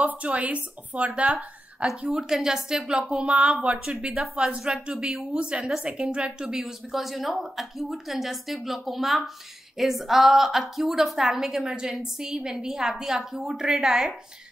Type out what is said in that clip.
Of choice for the acute congestive glaucoma, what should be the first drug to be used and the second drug to be used, because you know acute congestive glaucoma is a acute ophthalmic emergency when we have the acute red eye.